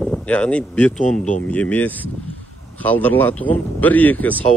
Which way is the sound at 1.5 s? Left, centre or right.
Centre.